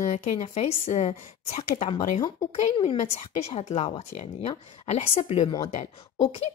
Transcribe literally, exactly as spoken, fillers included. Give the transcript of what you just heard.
كاين عفايس تحقي تعمريهم وكاين وين ما تحقيش هاد la ouate، يعني على حسب le modèle. OK.